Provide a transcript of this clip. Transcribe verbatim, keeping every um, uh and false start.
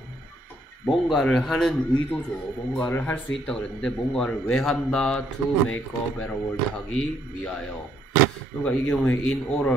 뭔가를 하는 의도죠. 뭔가를 할 수 있다 그랬는데 뭔가를 왜 한다? To make a better world 하기 위하여. 그러니까 이 경우에 in order.